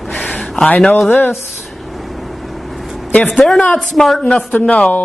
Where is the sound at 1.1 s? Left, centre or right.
Left.